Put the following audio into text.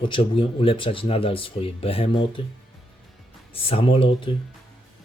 Potrzebują ulepszać nadal swoje behemoty, samoloty.